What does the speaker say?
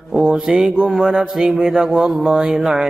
أوصيكم ونفسي بتقوى الله.